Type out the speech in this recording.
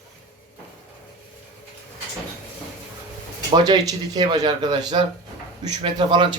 Baca içi dikey baca arkadaşlar. 3 metre falan.